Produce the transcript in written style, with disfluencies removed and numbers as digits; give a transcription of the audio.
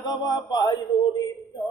ପାଇବୁ ନିଶ୍ଚୟ।